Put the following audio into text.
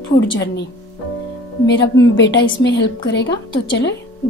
Food journey. मेरा बेटा इसमें हेल्प करेगा, तो चलो।